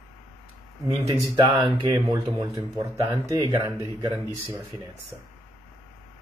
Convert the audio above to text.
Un'intensità anche molto molto importante e grandissima finezza.